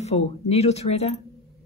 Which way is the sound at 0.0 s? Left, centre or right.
Left.